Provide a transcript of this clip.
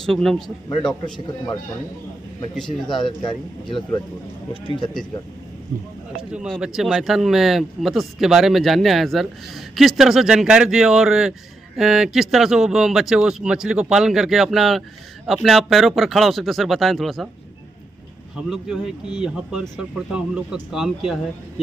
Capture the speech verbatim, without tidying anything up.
शुभ नाम सर? मैं डॉक्टर शेखर कुमार सोनी, मैं कृषि विस्तार अधिकारी, जिला सूरजपुर, छत्तीसगढ़। जो बच्चे मैथन में मत्स्य के बारे में जानने आए हैं सर, किस तरह से जानकारी दिए और किस तरह से वो बच्चे उस मछली को पालन करके अपना अपने आप पैरों पर खड़ा हो सकते हैं सर, बताएं थोड़ा सा। हम लोग जो है कि यहाँ पर सर्वप्रथम हम लोग का काम क्या है।